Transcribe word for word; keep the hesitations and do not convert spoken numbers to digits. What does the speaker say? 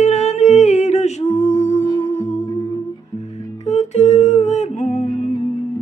La nuit, le jour, que tu es mon.